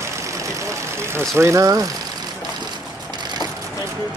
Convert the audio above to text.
That's Rena.